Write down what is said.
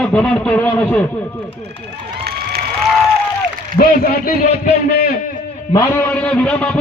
ઘમંડ તોડવાનો છે. બસ આટલી જ વાત કરીને મારી વાણીને વિરામ આપું.